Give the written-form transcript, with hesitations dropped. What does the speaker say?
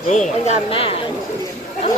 And got mad.